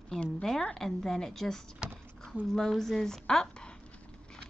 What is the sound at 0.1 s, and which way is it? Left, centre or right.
A woman's voice, centre.